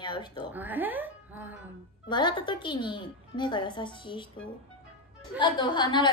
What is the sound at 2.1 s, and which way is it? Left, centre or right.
A woman's voice, centre.